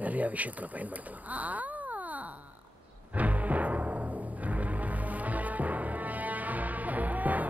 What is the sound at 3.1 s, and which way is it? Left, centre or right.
Timpani, right.